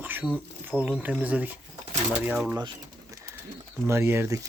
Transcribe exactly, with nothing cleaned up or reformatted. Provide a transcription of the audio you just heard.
Şunun folunu temizledik. Bunlar yavrular. Bunlar yerdeki.